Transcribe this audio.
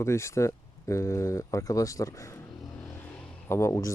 Burada işte arkadaşlar ama ucuz.